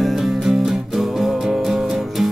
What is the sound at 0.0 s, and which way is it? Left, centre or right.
Music, centre.